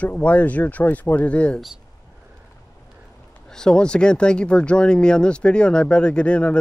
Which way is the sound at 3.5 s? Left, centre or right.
Centre.